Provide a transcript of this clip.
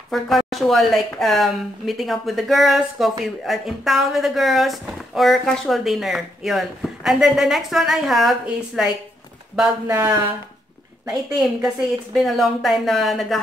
For casual, like meeting up with the girls, coffee in town with the girls, or casual dinner. Yun. And then the next one I have is like bag na itim kasi it's been a long time na.